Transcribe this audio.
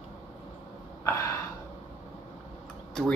3.